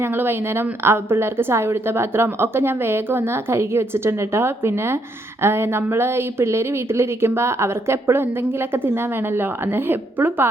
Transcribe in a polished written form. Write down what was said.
ഞങ്ങൾ വൈകുന്നേരം പിള്ളേർക്ക് ചായ കൊടുത്ത പാത്രം ഒക്കെ ഞാൻ വേഗം ഒന്ന് കഴുകി വെച്ചിട്ടുണ്ട് കേട്ടോ. പിന്നെ നമ്മൾ ഈ പിള്ളേർ വീട്ടിലിരിക്കുമ്പോൾ അവർക്ക് എപ്പോഴും എന്തെങ്കിലുമൊക്കെ തിന്നാൻ വേണമല്ലോ. അന്നേരം എപ്പോഴും.